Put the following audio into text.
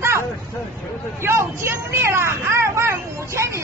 道，又经历了25000里。